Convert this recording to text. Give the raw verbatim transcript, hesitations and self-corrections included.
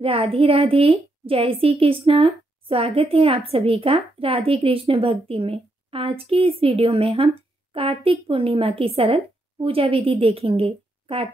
राधे राधे, जय श्री कृष्णा। स्वागत है आप सभी का राधे कृष्ण भक्ति में। आज की इस वीडियो में हम कार्तिक पूर्णिमा की सरल पूजा विधि देखेंगे। कार्तिक।